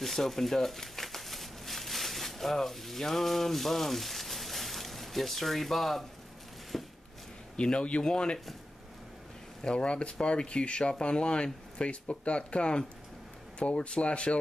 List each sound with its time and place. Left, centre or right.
0.0 s crumpling: centre
6.7 s a sound: centre
7.5 s speech: left
9.6 s speech: left